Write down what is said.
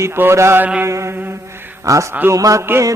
পরাণে। আজ তোমাকে।